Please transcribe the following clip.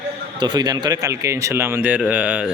তৌফিক দান করে। কালকে ইনশাল্লাহ আমাদের।